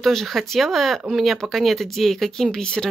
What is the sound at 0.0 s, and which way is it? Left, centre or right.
Speech, centre.